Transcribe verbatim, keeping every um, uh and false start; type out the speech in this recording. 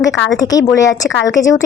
কাল থেকেই বলে যাচ্ছে, কালকে যেহেতু।